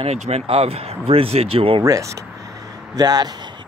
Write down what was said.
Management of residual risk. That